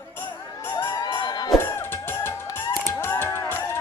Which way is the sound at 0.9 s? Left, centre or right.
Left.